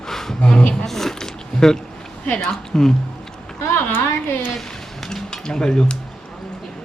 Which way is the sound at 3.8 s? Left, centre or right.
Left.